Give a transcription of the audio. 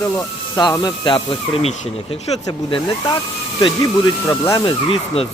Саме в теплих приміщеннях. Якщо це буде не так, тоді будуть проблеми, звісно, з